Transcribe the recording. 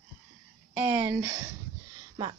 And my